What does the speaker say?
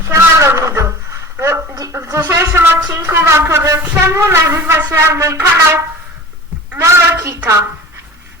Siemano widzów. W dzisiejszym odcinku wam powiem, czemu nazywa się mój kanał Molokita.